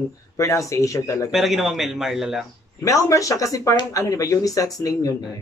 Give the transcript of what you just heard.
Pronunciation talaga. Pero ginawang Melmar lang. Melmar siya kasi parang ano, di ba, unisex name yun eh.